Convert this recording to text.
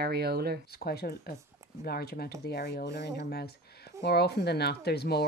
Areolar, it's quite a large amount of the areolar in her mouth. More often than not, there's more